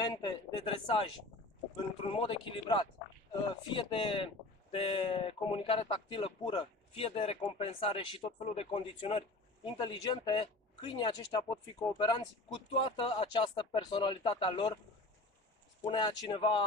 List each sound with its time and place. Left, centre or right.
0.0 s a man's voice: centre
2.0 s speech: left
15.8 s speech: centre